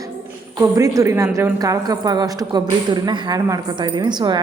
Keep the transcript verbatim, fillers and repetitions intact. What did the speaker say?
ಕೊಬ್ಬರಿ ತುರಿನ, ಅಂದರೆ ಒಂದು ಕಾಲು ಕಪ್ ಆಗೋಷ್ಟು ಕೊಬ್ಬರಿ ತುರಿನ ಆ್ಯಡ್ ಮಾಡ್ಕೊತಾ ಇದ್ದೀನಿ. ಸೊ.